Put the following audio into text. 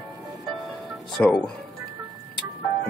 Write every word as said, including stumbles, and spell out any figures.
So.